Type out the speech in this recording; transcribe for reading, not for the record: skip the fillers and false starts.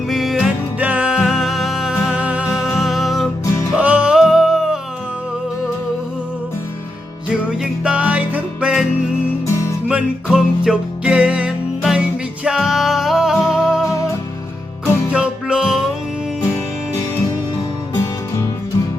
เหมือนเดิมโอ้ อยู่ยังตายทั้งเป็น มันคงจบเกมในไม่ช้า คงจบลง